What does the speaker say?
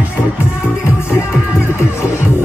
(no speech)